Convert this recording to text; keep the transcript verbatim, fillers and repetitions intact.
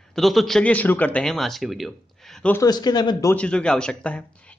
तो दोस्तों चलिए शुरू करते हैं हम आज के वीडियो। दोस्तों इसके लिए हमें दो चीज़ों की आवश्यकता है।